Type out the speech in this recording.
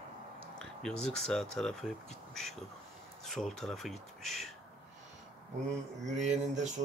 Yazık, sağ tarafı hep gitmiş. Sol tarafı gitmiş. Bunun yürüyeninde.